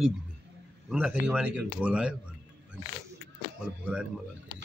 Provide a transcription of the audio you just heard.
घुमेँ। घुम्दाखेरि उहाँले के भोक लाग्यो भन्छ, मलाई भोक लाग्यो, मलाई अलिकति।